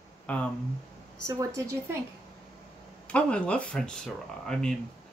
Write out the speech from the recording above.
So what did you think? Oh, I love French Syrah. I mean,